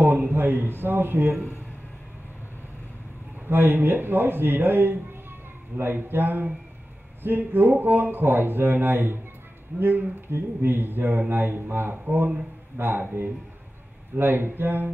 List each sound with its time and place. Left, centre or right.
0.0 s speech: right
3.4 s speech: right